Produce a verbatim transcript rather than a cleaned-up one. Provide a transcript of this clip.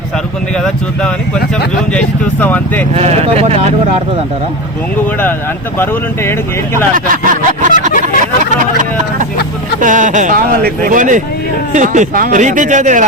సరుకుంది కదా చూద్దామని కొంచెం జూమ్ చేసి చూస్తాం అంతే. పాటు ఆట కూడా ఆడుతుంది అంటారా? బొంగు కూడా అంత బరువులుంటే ఏడు ఏడికెళ్ళి ఆడతారు. సింపుల్. సామాన్లు ఎక్కువ. పోనీ. రీతి చేత.